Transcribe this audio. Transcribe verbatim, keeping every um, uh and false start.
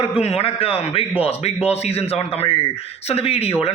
எல்லாருக்கும் வணக்கம். Bigg Boss Bigg Boss season seven Tamil. So இந்த வீடியோவில்.